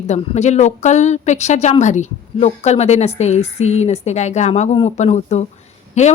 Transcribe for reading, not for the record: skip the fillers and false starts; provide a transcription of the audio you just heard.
एकदम म्हणजे लोकलपेक्षा जाम भारी. लोकलमध्ये नसते AC, नसते काय, घामाघूम पण होतो. हे.